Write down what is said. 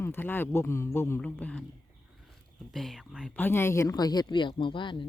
ทลายบุ่มบุ่มลงไปหั่น แบกมาพ่อใหญ่เห็นข่อยเฮ็ดเวียกเมื่อวานนี่